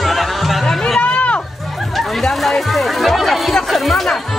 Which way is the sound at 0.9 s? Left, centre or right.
Left.